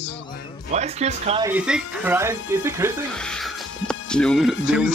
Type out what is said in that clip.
Why is Chris crying? Is he crying? Is he cursing? The only